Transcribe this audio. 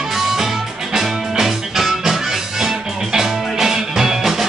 (no speech)